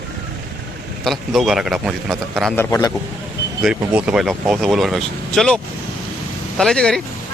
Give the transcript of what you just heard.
चला जाऊ घराकडे आपण तिथून आता, कारण अंधार पडला खूप. घरी पण पोहोचलं पाहिजे पावसा बोलवण्यापेक्षा. चलो, चालायचे घरी.